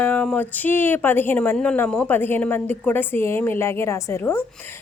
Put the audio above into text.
వచ్చి 15 మంది ఉన్నాము. 15 మందికి కూడా సేమ్ ఇలాగే రాశారు.